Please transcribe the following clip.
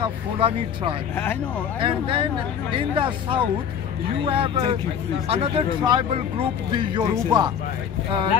Fulani tribe. I know. And then in the south, you have another tribal group, the Yoruba.